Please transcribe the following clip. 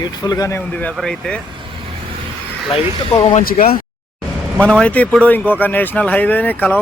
బ్యూటిఫుల్గానే ఉంది వెదర్ అయితే, లైట్ పొగ మంచిగా. మనమైతే ఇప్పుడు ఇంకొక నేషనల్ హైవేని.